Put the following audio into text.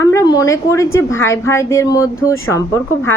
আমরা মনে করি যে ভাই ভাইদের মধ্যে সম্পর্ক।